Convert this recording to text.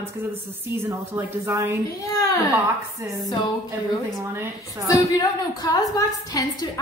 Because this is seasonal, to like design the box and so everything on it. So if you don't know, Cosbox tends to,